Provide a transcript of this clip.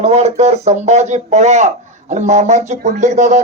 अनवाडकर, संभाजी पवार आणि मामांची कुंडलिक दादा.